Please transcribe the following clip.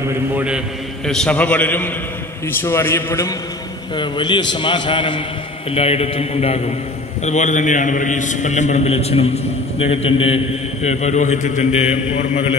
വരുമ്പോൾ സഭ വളരും, ഈശോ അറിയപ്പെടും, വലിയ സമാധാനം എല്ലായിടത്തും ഉണ്ടാകും. അതുപോലെ തന്നെയാണ് വർഗീസ് കൊല്ലംപറമ്പിലച്ഛനും അദ്ദേഹത്തിന്റെ പൗരോഹിത്യത്തിന്റെ ഓർമ്മകൾ.